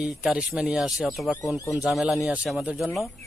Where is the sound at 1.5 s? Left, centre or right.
Left.